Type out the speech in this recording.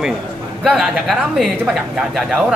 Enggak rame, cuma nggak ada orang.